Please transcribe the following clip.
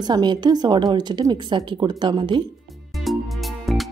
സമയത്ത് സോഡ ഒഴിച്ചിട്ട് മിക്സാക്കി കൊടുത്താൽ മതി.